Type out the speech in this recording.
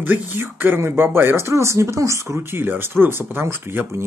Да ёкарный бабай. И расстроился не потому, что скрутили, а расстроился потому, что я понимаю.